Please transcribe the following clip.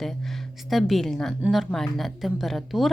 Стабільна нормальна температура.